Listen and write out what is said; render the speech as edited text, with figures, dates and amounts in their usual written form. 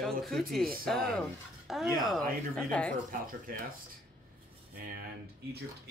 Fela Kuti's son. Oh. Yeah, I interviewed him for Paltrocast, and Egypt.